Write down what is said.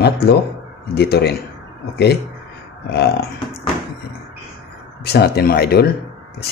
Pangatlo, dito rin. Okay? Umpisa natin mga idol.